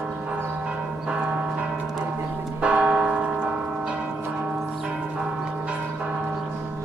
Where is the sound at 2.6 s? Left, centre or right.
Right.